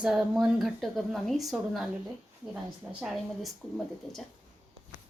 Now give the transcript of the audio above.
मन घट्ट करून आम्ही सोडून आलेलो आहे विरांशला शाळेमध्ये, स्कूलमध्ये त्याच्या.